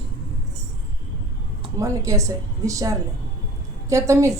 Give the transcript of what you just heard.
મન કહેશે વિચારને કે તમે.